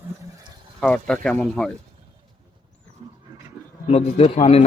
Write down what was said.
খাবারটা কেমন হয়। নদীতে পানি।